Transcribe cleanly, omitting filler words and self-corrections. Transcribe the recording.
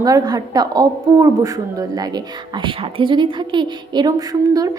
গঙ্গার ঘাটটা অপূর্ব সুন্দর লাগে, আর সাথে যদি থাকে এরম সুন্দর।